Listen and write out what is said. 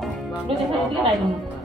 लगाइदिनु।